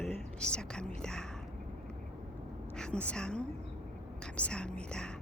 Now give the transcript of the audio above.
시작합니다. 항상 감사합니다.